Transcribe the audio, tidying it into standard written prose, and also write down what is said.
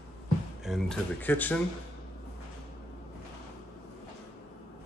Into the kitchen.